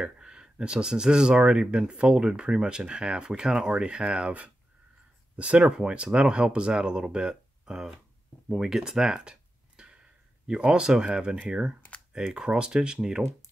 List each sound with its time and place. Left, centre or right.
0.0 s speech: centre
8.5 s a sound: centre
10.4 s speech: centre